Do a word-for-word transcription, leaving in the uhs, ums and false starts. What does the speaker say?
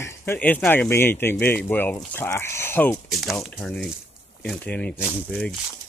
It's not gonna be anything big. Well, I hope it don't turn any, into anything big.